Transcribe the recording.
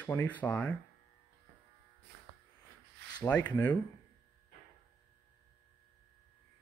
25. It's like new.